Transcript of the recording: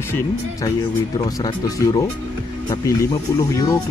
Machine, saya withdraw 100 euro, tapi 50 euro.